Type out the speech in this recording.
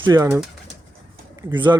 Yani güzel.